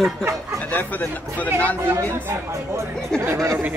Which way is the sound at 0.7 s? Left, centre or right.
Left.